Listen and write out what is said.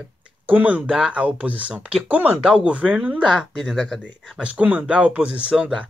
Comandar a oposição. Porque comandar o governo não dá dentro da cadeia, mas comandar a oposição dá.